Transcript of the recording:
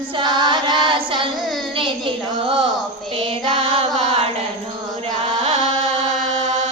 సంసార సన్నిధిలో పేదవాడనురా.